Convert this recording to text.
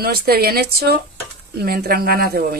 No esté bien hecho, me entran ganas de vomitar.